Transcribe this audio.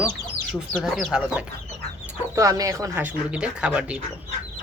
সুস্থ থাকে, ভালো থাকে। তো আমি এখন হাঁস মুরগিদের খাবার দিয়ে দেবো।